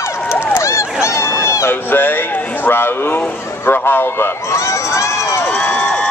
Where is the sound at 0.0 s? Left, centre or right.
Left.